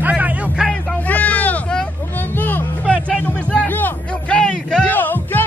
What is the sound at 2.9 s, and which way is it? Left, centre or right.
Music, centre.